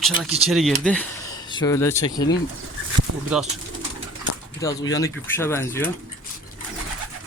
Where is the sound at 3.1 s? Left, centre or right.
Right.